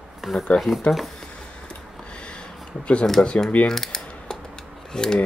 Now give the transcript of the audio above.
Una cajita, una presentación bien.